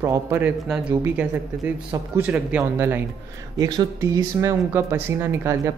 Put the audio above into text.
Proper इतना जो भी कह सकते थे सब कुछ रख दिया on the line. 130 में उनका पसीना निकाल दिया।